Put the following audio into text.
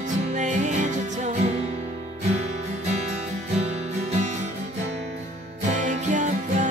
To Major Tom. Take your